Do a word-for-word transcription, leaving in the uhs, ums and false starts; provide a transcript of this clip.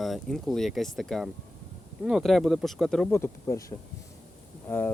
Інколи якась така. Ну, треба буде пошукати роботу, по-перше.